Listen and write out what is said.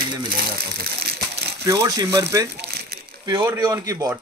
के लिए मिलेंगे आपको sir. Pure shimmer पे प्योर रियोन की बॉटम।